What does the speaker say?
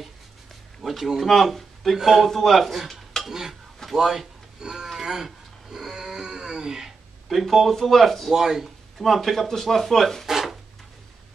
What do you want? Come on, big pull with the left. Why? Big pull with the left. Why? Come on, pick up this left foot.